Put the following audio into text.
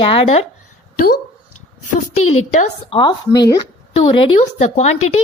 Added to 50 liters of milk to reduce the quantity.